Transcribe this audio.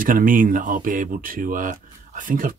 It's going to mean that I'll be able to, I think I've